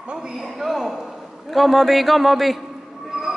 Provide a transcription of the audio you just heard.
Moby, go. Go, Moby, go, Moby.